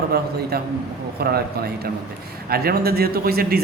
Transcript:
এটা করা লাগতো না এটার মধ্যে। আর এটার মধ্যে যেহেতু কইছে।